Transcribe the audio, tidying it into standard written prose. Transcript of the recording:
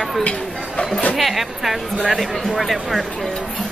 Food. We had appetizers, but I didn't record that part because